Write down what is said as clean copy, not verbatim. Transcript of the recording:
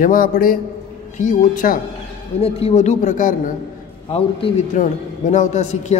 જેમાં આપણે થી ઓછા અને થી વધુ પ્રકારના આવૃત્તિ વિતરણ બનાવતા શીખ્યા.